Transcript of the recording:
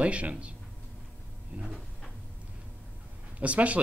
You know? Especially.